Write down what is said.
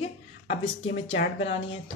अब इसकी हमें चाट बनानी है।